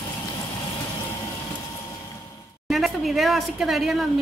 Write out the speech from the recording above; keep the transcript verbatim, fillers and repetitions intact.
En este video así quedarían las